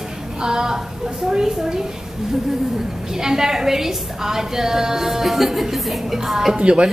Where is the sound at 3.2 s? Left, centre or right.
Centre.